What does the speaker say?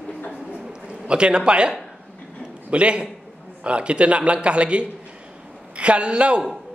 Okey, nampak ya? Boleh? Ha, kita nak melangkah lagi. Kalau